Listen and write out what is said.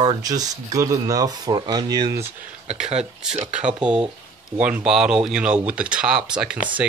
Are just good enough for onions. I cut a couple, one bottle, you know, with the tops I can save.